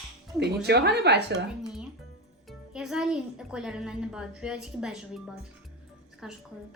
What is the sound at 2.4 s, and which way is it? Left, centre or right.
Speech, centre.